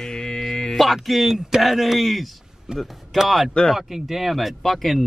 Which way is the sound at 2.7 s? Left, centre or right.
Right.